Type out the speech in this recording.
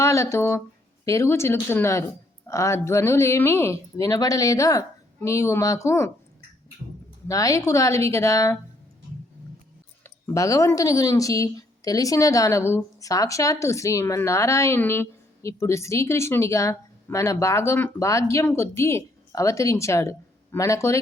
తో పెరుగు చిలుకుతున్నారు. ఆ ధ్వనులేమీ వినబడలేదా? నీవు మాకు నాయకురాలివి గదా! భగవంతుని గురించి తెలిసినదానవు. సాక్షాత్తు శ్రీమన్నారాయణుని ఇప్పుడు శ్రీకృష్ణునిగా మన భాగ్యం కొద్దీ అవతరించాడు. మన కొరకే.